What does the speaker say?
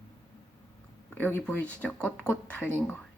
여기 보이시죠? 꽃 달린 거.